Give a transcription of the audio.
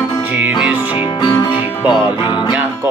De vestido de bolinha.